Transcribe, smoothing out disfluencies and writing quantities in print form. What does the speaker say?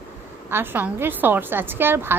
আর সঙ্গে সস। আজকে আর ভাত।